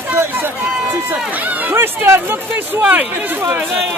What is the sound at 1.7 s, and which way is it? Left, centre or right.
Speech, right.